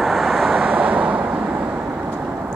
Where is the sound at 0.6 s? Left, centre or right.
Right.